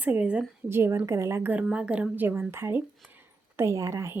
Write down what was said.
सगळेजण जेवण करायला. गरमागरम जेवण थाळी तयार आहे.